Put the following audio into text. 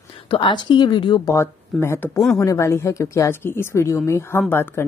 तो आज की ये वीडियो बहुत महत्वपूर्ण होने वाली है, क्योंकि आज की इस वीडियो में हम बात करने